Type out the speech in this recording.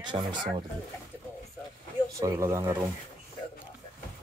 சேனல்ஸும் வருது. ஸோ இவ்வளோதாங்க ரூம்.